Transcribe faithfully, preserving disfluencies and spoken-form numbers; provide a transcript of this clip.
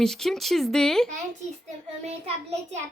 Kim çizdi? Ben çizdim. Ömer tablet.